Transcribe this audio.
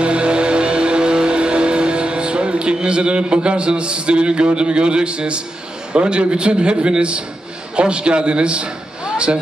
Şöyle bir kendinize dönüp bakarsanız siz de benim gördüğümü göreceksiniz. Önce bütün hepiniz hoş geldiniz.